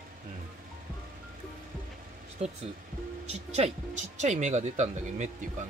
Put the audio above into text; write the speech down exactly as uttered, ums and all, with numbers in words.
うん。一つ、ちっちゃい、ちっちゃい芽が出たんだけど、芽っていうか、あ